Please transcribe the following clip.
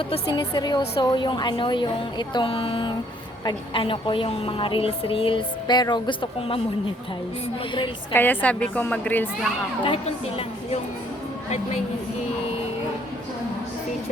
To siniseryoso yung ano, yung itong pag ano ko, yung mga reels reels, pero gusto kong ma-monetize. Kaya Mag-reels ka na lang, sabi ko mag-reels lang ako. Kahit kunti lang, yung kahit may i-feature.